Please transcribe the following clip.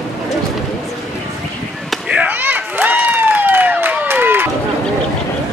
Yeah!